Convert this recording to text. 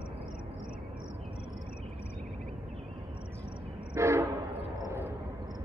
(no speech)